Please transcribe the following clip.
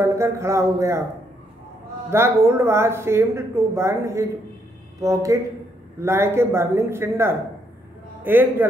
बनकर खड़ा हो गया। The gold was seemed to burn his pocket like a burning cinder. एक।